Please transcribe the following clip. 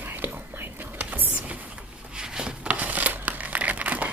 Write all my notes.